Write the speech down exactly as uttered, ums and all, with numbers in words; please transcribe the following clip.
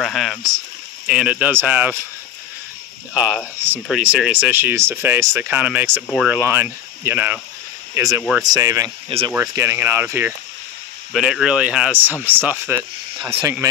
Homes. And it does have uh, some pretty serious issues to face that kind of makes it borderline, you know, is it worth saving? Is it worth getting it out of here? But it really has some stuff that I think